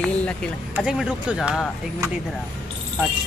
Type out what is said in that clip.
खेलना खेलना। अच्छा एक मिनट रुक तो जा, एक मिनट इधर आ। अच्छा।